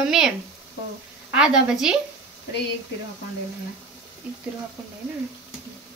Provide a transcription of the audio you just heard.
Mummy, ಆದ ಬಜ್ಜಿ? ಅಡಿ ಈಗ ತಿರು ಹಾಕೊಂಡೆ ನಾನು. ಈಗ ತಿರು ಹಾಕೊಂಡೇನ?